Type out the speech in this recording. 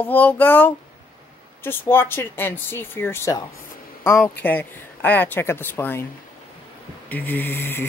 Logo. Just watch it and see for yourself. Okay, I gotta check out the spine.